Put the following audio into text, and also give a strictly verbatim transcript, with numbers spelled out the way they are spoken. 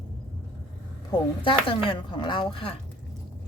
ผงจ้าจังเมียนของเราค่ะ